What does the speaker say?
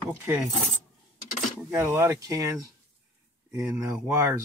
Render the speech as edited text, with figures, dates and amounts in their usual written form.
Okay, we've got a lot of cans and wires.